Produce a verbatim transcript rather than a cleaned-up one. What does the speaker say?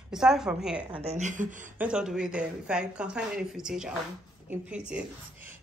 We started from here and then went all the way there. If I can find any footage, I'll input it.